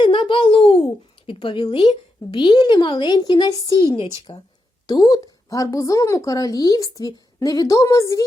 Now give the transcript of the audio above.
На балу, відповіли білі маленькі насіннячка. Тут, в гарбузовому королівстві, невідомо звідки.